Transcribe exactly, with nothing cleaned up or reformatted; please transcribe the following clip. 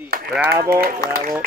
Bravo, bravo.